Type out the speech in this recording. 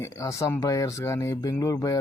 Assam buyers కానీ, Bengaluru buyers.